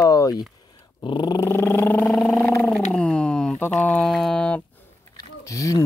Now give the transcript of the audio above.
ย